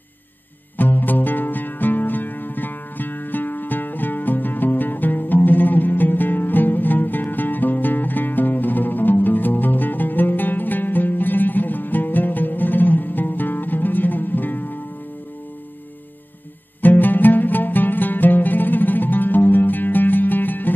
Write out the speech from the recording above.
(no speech)